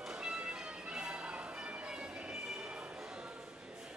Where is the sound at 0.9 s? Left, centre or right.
Centre.